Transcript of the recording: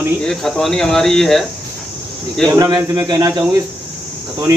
ये खतौनी हमारी ये है। कैमरामैन से मैं कहना चाहूँगी, इस खतौनी।